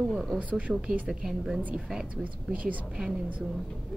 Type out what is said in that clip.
Will also showcase the Ken Burns effect, which is pan and zoom.